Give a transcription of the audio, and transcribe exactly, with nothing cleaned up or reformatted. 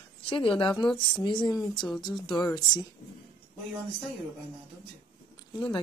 She they would have not using me to do Dorothy. But you understand Yoruba now, don't you? You know, like.